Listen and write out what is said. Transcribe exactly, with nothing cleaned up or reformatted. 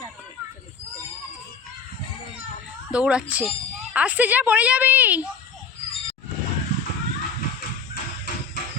দৌড়াচ্ছে, আসতে যা, পড়ে যাবি।